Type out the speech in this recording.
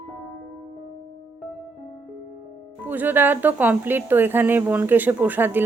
পুজো দেওয়া তো কমপ্লিট। তো এখানে বোনকে এসে প্রসাদ দিলাম।